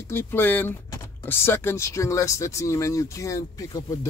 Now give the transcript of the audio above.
Playing a second string Leicester team and you can't pick up a